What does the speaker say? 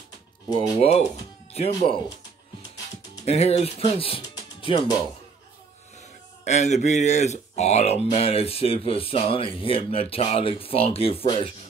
Whoa, whoa, Jimbo. And here is Prince Jimbo. And the beat is automatic, supersonic, hypnotic, funky, fresh.